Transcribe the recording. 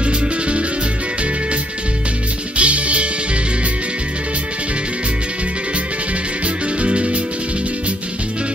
(no speech)